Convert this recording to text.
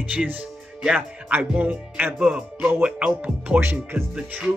Bitches. Yeah, I won't ever blow it out proportion, cause the truth.